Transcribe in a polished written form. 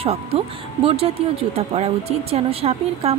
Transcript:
শক্ত বুট জাতীয় জুতা পরা উচিত, যেন সাপের কামড়।